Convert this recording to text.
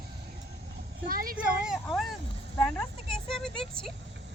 আমার বেনারস থেকে এসে আমি দেখছি।